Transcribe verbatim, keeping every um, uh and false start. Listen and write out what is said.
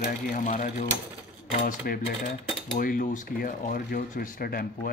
है कि हमारा जो बर्स्ट बेब्लेड है वही लूज़ किया और जो ट्विस्टर टेम्पो है।